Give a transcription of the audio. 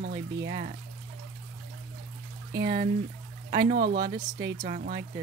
Be at. And I know a lot of states aren't like this.